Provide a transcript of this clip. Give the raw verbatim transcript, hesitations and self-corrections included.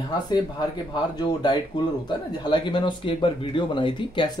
यहाँ से बाहर के बाहर जो डाइट कूलर होता है ना, हालांकि मैंने उसकी एक बार वीडियो बनाई थी कैसे।